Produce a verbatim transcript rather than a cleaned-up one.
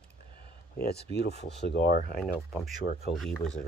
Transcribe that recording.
Yeah, it's a beautiful cigar. I know, I'm sure Cohibas are